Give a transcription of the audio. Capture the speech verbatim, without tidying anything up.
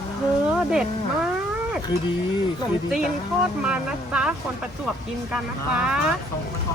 เธอเด็ดมาก คือดี ขนมจีนทอดมันนะจ๊ะ คนประจวบกินกันนะจ๊ะ